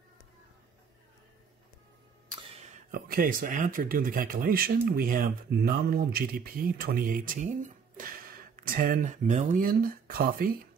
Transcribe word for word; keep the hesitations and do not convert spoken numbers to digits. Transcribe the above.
Okay, so after doing the calculation, we have nominal G D P twenty eighteen, ten million coffee.